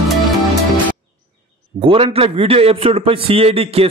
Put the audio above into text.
Gorantla video ఎపిసోడ్పై CID case.